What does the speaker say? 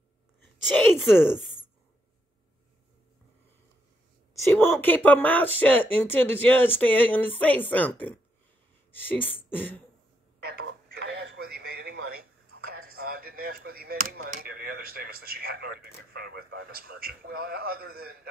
Jesus. She won't keep her mouth shut until the judge tells him to say something. She's... Didn't ask whether you made any money. Okay. Didn't ask whether you made any money. Do you have any other statements that she hadn't already been confronted with by Miss Merchant? Well, other than...